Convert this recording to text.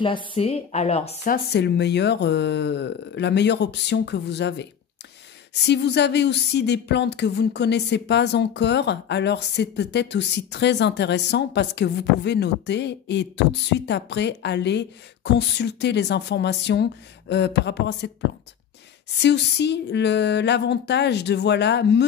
Classé, alors ça, c'est la meilleure option que vous avez. Si vous avez aussi des plantes que vous ne connaissez pas encore, alors c'est peut-être aussi très intéressant parce que vous pouvez noter et tout de suite après aller consulter les informations par rapport à cette plante. C'est aussi l'avantage de, voilà,